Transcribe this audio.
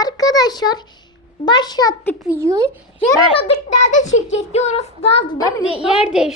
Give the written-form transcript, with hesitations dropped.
Arkadaşlar, başlattık videoyu. Yaraladık, nerede çekecek diyoruz. Daldı değil mi Yusuf? Yer.